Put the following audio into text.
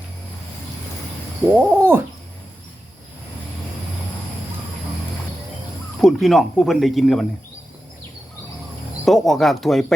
โอ้ พู้นพี่น้อง ผู้เพิ่นได้กินกันบัดนี้ ตกออกจากถ้วยไป